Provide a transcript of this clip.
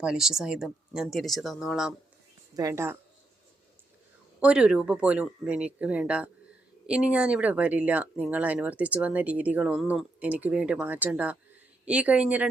പലിശ സഹിതം ഞാൻ തിരിച്ചു തന്നോളാം. വേണ്ട, ഒരു രൂപ പോലും എനിക്ക് വേണ്ട. ഇനി ഞാനിവിടെ വരില്ല. നിങ്ങൾ അനുവർത്തിച്ചു വന്ന രീതികളൊന്നും എനിക്ക് വേണ്ടി മാറ്റണ്ട. ഈ കഴിഞ്ഞ